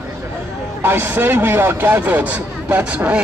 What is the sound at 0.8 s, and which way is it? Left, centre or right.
A man's voice, right.